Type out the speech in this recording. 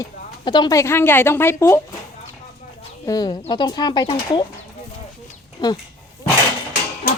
เราต้องไปข้างใหญ่ต้องไปปุ๊ เออ เราต้องข้ามไปทางปุ๊ เออ เอา